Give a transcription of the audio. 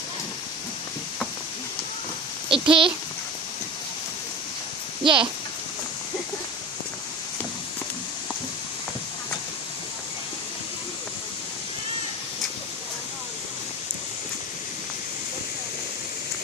อีกที เย่